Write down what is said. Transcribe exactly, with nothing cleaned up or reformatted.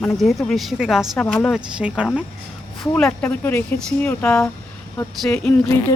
মানে যেহেতু বৃষ্টিতে গাছটা ভালো হয়েছে সেই কারণে ফুল একটা দুটো রেখেছি। ওটা হচ্ছে ইনগ্রিডের।